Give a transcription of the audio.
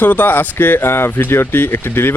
শ্রোতা, আজকে ভিডিওটি একটি ডেলিভারি।